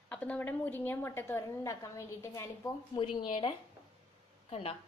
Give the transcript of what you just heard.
അപ്പം നമ്മുടെ മുരിങ്ങ മുട്ടത്തോരൻ ഉണ്ടാക്കാൻ വേണ്ടിയിട്ട് ഞാനിപ്പോൾ മുരിങ്ങയുടെ കണ്ടോ?